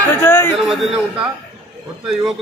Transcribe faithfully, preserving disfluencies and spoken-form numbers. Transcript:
ప్రజల మధ్యలో ఉంటా. కొత్త యువకులు.